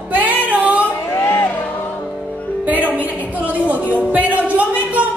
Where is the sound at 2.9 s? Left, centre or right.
Right.